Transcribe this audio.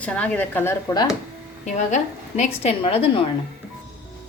ಚೆನ್ನಾಗಿದೆ ಕಲರ್ ಕೂಡ. ಇವಾಗ ನೆಕ್ಸ್ಟ್ ಏನು ಮಾಡೋದು ನೋಡೋಣ.